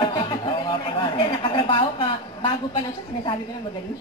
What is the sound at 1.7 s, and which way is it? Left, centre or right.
A woman's voice, left.